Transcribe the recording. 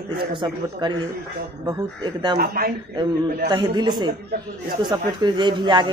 इसको सपोर्ट करिए, बहुत एकदम तहे दिल से इसको सपोर्ट करिए। भी आगे।